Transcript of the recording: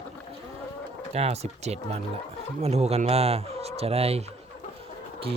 97 วันละ มาดูกันว่าจะได้ กี่